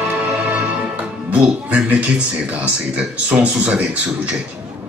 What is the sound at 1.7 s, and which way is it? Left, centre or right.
Speech, right.